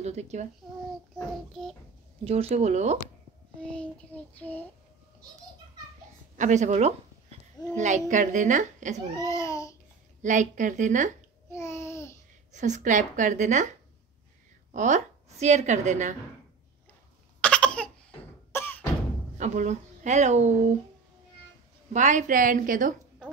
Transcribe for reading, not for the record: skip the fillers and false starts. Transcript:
दो तो एक बार जोर से बोलो। अब ऐसा बोलो, लाइक कर देना, ऐसा बोलो, लाइक कर देना, सब्सक्राइब कर देना और शेयर कर देना। अब बोलो hello bye friend कह दो।